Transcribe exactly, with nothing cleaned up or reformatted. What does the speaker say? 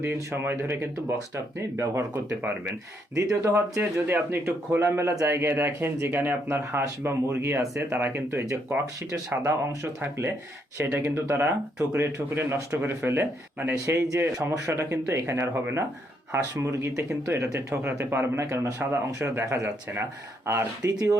দিন সময় ধরে কিন্তু বক্সটা আপনি ব্যবহার করতে পারবেন। দ্বিতীয়ত হচ্ছে, যদি আপনি একটু খোলামেলা জায়গায় রাখেন যেখানে আপনার হাঁস বা মুরগি আছে, তারা কিন্তু এই যে ককশিটের সাদা অংশ থাকলে সেটা কিন্তু তারা ঠুকরে ঠুকরে নষ্ট করে ফেলে, মানে সেই যে সমস্যাটা কিন্তু এখানে আর হবে না। হাঁস মুরগিতে কিন্তু এটাতে ঠোকরাতে পারবে না, কেননা সাদা অংশটা দেখা যাচ্ছে না। আর তৃতীয়